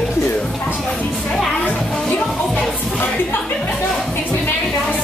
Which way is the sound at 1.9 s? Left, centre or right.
Centre.